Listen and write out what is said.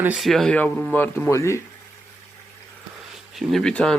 Siyah yavrum vardı Molly. Şimdi bir tane.